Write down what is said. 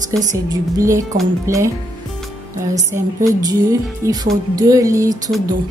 Parce que c'est du blé complet, c'est un peu dur, il faut 2 litres d'eau.